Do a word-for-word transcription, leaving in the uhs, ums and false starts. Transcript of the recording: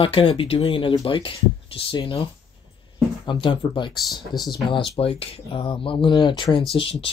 Not gonna be doing another bike, just so you know. I'm done for bikes. This is my last bike. Um, I'm gonna transition to.